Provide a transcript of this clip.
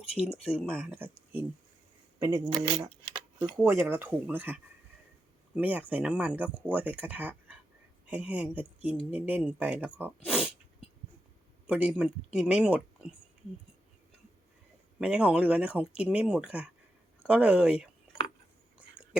ชิ้นซื้อมาแล้วก็กิน ไปหนึ่งมื้อละคือคั่วอย่างละถุงนะคะ ไม่อยากใส่น้ำมันก็คั่วใส่กระทะ แห้งๆก็กินเล่นๆไปแล้วก็ พอดีมันกินไม่หมด ไม่ใช่ของเหลือนะของกินไม่หมดค่ะ ก็เลย